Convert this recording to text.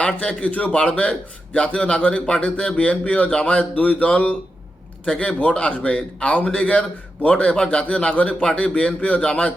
তার চেয়ে কিছু বাড়বে জাতীয় নাগরিক পার্টিতে। বিএনপি ও জামায়াত দুই দল থেকে ভোট আসবে। আওয়ামী লীগের ভোট এবার জাতীয় নাগরিক পার্টি, বিএনপি ও জামায়াত।